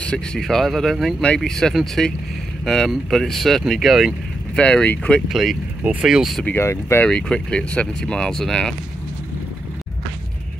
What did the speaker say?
65, I don't think, maybe 70, but it's certainly going very quickly, or feels to be going very quickly at 70 miles an hour.